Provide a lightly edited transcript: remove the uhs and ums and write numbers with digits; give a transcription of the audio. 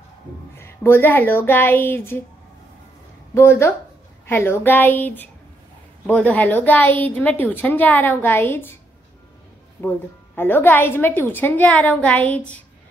बोल दो hello guys, बोल दो हेलो गाइज, बोल दो हेलो गाइज, मैं ट्यूशन जा रहा हूँ गाइज, बोल दो हेलो गाइज, मैं ट्यूशन जा रहा हूँ गाइज।